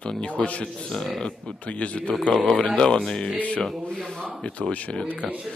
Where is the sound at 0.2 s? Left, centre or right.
Left.